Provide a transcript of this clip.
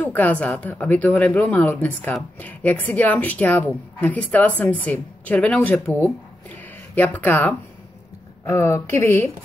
Ukázat, aby toho nebylo málo dneska, jak si dělám šťávu. Nachystala jsem si červenou řepu, jabka, kiwi.